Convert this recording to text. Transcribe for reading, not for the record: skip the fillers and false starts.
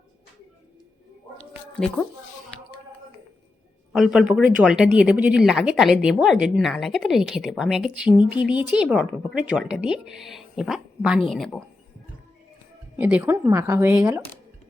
দেখুন, অল্প অল্প করে জলটা দিয়ে দেবো, যদি লাগে তাহলে দেবো, আর যদি না লাগে তাহলে রেখে দেবো। আমি আগে চিনি দিয়ে দিয়েছি, এবার অল্প অল্প করে জলটা দিয়ে এবার বানিয়ে নেব। দেখুন মাখা হয়ে গেল।